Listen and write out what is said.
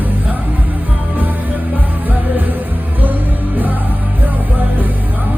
ทำอะไรก็ตามใจ คนหาเที่ยวไป